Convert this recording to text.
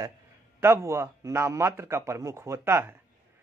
तब वह नाममात्र का प्रमुख होता है।